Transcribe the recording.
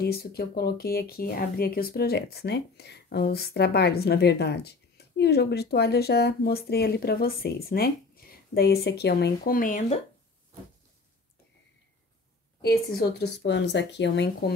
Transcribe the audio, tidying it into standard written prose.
Isso que eu coloquei aqui, abri aqui os projetos, né? Os trabalhos, na verdade. E o jogo de toalha eu já mostrei ali pra vocês, né? Daí, esse aqui é uma encomenda. Esses outros panos aqui é uma encomenda.